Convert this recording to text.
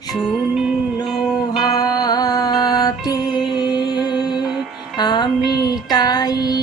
শূন্য হাতে আমি তাই।